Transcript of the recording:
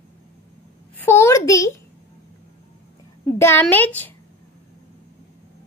For the damage.